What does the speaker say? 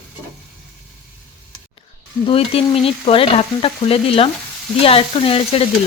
2-3 minute পরে ঢাকনাটা খুলে দিলাম, দিয়ে আর একটু নেড়ে চেড়ে দিলাম।